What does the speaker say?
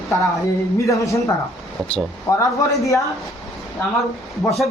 তারা এই মিজান হোসেন তারা। আচ্ছা। করার পরে দিয়া আমার বসত।